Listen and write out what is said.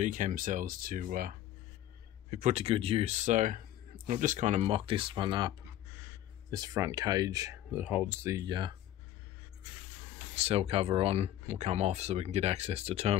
Gchem cells to be put to good use. So I've just kind of mocked this one up. This front cage that holds the cell cover on will come off so we can get access to